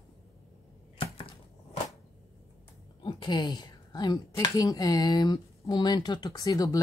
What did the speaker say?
Okay, I'm taking a Momento Tuxedo Black.